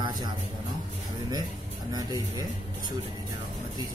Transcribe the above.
ကြတယ်ပေါ့နော်။ ဒါပေမဲ့ အနက်အဓိပ္ပာယ် တချို့တတွေကျတော့ မသိကြ။